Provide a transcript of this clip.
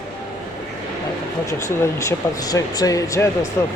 Ja to chociaż tutaj się patrzysz, jak przejedzie, dostał.